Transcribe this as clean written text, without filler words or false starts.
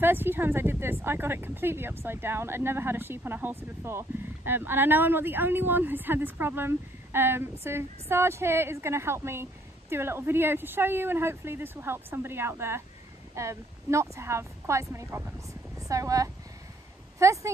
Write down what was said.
First few times I did this, I got it completely upside down. I'd never had a sheep on a halter before, and I know I'm not the only one that's had this problem. So Sarge here is going to help me do a little video to show you, and hopefully this will help somebody out there not to have quite so many problems. So first thing